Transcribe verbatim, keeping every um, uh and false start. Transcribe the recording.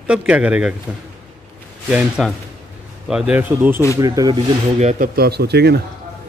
तब क्या करेगा किसान या इंसान? तो आज डेढ़ सौ दो सौ रुपये लीटर का डीजल हो गया, तब तो आप सोचेंगे ना।